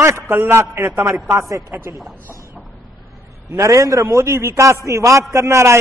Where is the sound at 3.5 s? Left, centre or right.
Right.